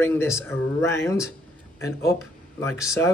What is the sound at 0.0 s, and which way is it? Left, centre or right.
Speech, centre.